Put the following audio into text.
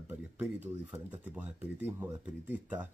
Perispíritu, diferentes tipos de espiritismo, de espiritistas.